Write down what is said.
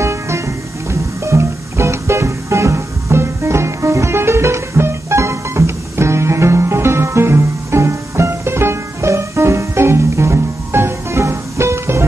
(no speech)